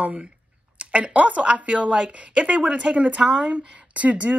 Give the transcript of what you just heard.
And also, I feel like if they would have taken the time to do